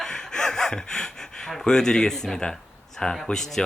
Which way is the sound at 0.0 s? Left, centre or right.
Centre.